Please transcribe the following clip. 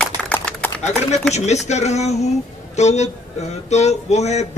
अगर मैं कुछ मिस कर रहा हूं तो वो है।